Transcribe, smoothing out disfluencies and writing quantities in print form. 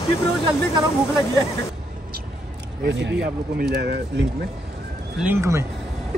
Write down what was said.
कि ब्रो जल्दी करो, भूख लगी है। रेसिपी आप लोग को मिल जाएगा लिंक में। लिंक में।